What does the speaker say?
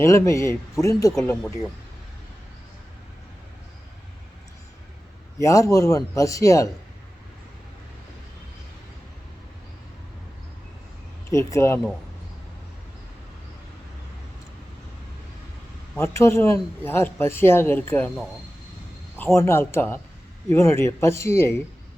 நிலைமையை புரிந்து கொள்ள முடியும். யார் ஒருவன் பசியால் இருக்கிறானோ, மற்றொருவன் யார் பசியாக இருக்கிறானோ அவனால் தான் இவனுடைய பசியை.